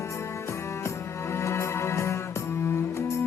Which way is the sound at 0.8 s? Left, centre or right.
Left.